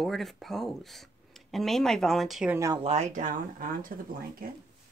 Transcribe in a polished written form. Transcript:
Restorative pose. And may my volunteer now lie down onto the blanket.